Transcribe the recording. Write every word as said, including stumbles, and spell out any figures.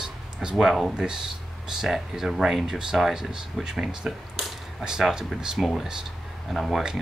As well, this set is a range of sizes, which means that I started with the smallest and I'm working